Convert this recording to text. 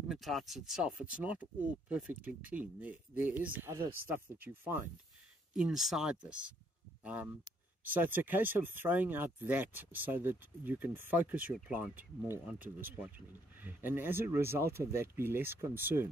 Pegmatites itself, it's not all perfectly clean. There is other stuff that you find inside this. So it's a case of throwing out that so that you can focus your plant more onto the spodumene. And as a result of that, be less concerned.